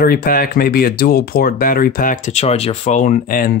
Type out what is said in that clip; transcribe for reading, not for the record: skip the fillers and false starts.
Battery pack, maybe a dual port battery pack to charge your phone and